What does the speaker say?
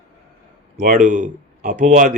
వాడు అపవాది.